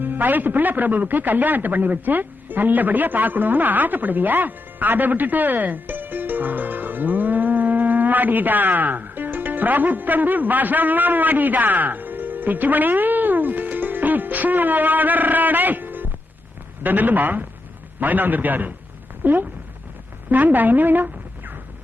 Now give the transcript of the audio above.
வயசு பிள்ளை பிரபுவுக்கு கல்யாணத்தை பண்ணி வச்சு நல்லபடியா பாக்கணும்னு ஆசைப்படுவியா? அதை விட்டுட்டு மாட்டிக்கிட்டான் பிரபு தம்பி, வசமா மாட்டிக்கிட்டான். பிச்சுமணி பிச்சு ஓதறடை. இந்த நெல்லுமா, மைனாங்கிறது யாரு? ஏ, நான் தான். என்ன வேணும்?